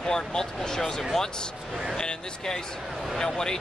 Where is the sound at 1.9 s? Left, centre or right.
Left.